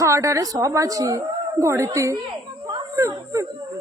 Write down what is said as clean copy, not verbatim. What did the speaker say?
খাওয়াটারে সব আছে ঘরেতে।